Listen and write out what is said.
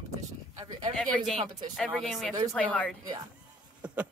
Every game is a competition. Every game we have to play hard. Yeah.